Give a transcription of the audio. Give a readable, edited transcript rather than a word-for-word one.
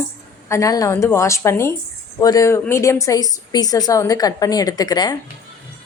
அதனால் நான் வந்து வாஷ் பண்ணி ஒரு மீடியம் சைஸ் பீசஸாக வந்து கட் பண்ணி எடுத்துக்கிறேன்.